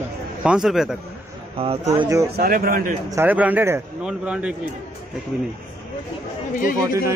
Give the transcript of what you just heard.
500 रुपये तक। हाँ, तो जो सारे ब्रांडेड, सारे ब्रांडेड है, नॉन ब्रांडेड एक भी नहीं। एक भी नहीं। 249।